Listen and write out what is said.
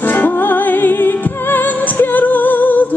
I can't get older.